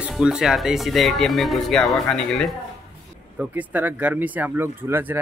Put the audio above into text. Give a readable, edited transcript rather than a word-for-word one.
School से आते ही सीधा ATM में घुस गया हवा खाने के लिए। तो किस तरह गर्मी से हम लोग झुलस रहे।